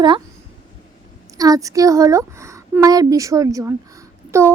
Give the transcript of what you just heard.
আজকে হলো মায়ের বিসর্জন। তো।